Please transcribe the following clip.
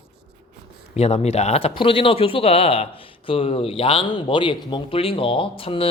미안합니다. 자, 푸르지노 교수가 그 양 머리에 구멍 뚫린 거 찾는.